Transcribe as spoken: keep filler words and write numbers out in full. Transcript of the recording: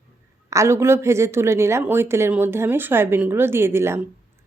আলুগুলো ভেজে তুলে নিলাম। ওই তেলের মধ্যে আমি সয়াবিনগুলো দিয়ে দিলাম।